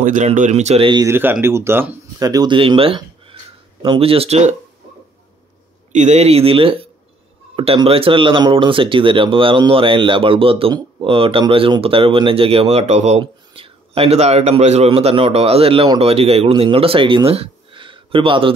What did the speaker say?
ഇത് രണ്ടും ഒരുമിച്ച് ഒരേ രീതിയിൽ കറണ്ട് കുത്തുക. കറണ്ട് കുത്തി കഴിയുമ്പോൾ നമുക്ക് ജസ്റ്റ് ഇതേ രീതിയിൽ ടെമ്പറേച്ചറെല്ലാം നമ്മളിവിടെ നിന്ന് സെറ്റ് ചെയ്ത് തരും. അപ്പോൾ വേറെ ഒന്നും അറിയാനില്ല. ബൾബ് കത്തും, ടെമ്പറേച്ചർ 37.5 ആകുമ്പോൾ കട്ട് ഓഫ് ആവും. അതിന്റെ താഴെ ടെമ്പറേച്ചർ വരുമ്പോൾ തന്നെ അതെല്ലാം ഓട്ടോമാറ്റിക് ആയിക്കോളും. നിങ്ങളുടെ സൈഡിൽ നിന്ന് ഒരു പാത്രത്തിൽ.